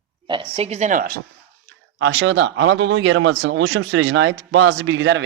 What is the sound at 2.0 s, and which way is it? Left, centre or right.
Speech, right.